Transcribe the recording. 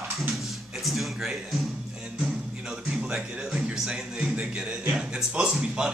It's doing great, and you know, the people that get it, like you're saying, they get it. Yeah. It's supposed to be funny.